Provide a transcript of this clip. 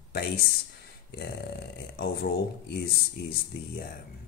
Base overall is the